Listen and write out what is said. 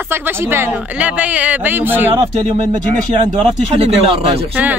الصاك باش يبانوا. لا بايمشيو. عرفت اليوم ما جيناش عنده، عرفتي شنو خلينا الراجل.